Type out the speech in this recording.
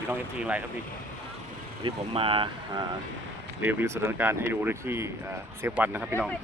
พี่น้อง FC อะไรครับนี่ วันนี้ผมมา รีวิวสถานการณ์ให้ดูที่เซฟวันนะครับพี่น้อง